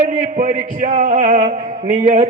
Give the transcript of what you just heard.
परीक्षा नियत।